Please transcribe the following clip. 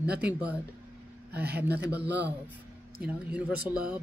I have nothing but love, you know, universal love.